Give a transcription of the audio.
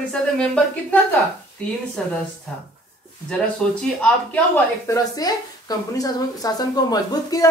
परिषद में मेंबर कितना था? 3 सदस्य था। जरा सोचिए आप, क्या हुआ, एक तरह से कंपनी शासन को मजबूत किया।